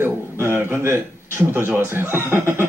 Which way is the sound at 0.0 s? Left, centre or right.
Right.